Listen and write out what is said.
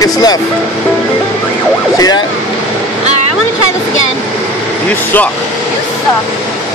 Left. See that? Alright, I want to try this again. You suck. You suck.